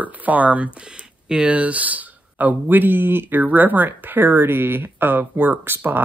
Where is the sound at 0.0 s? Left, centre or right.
Right.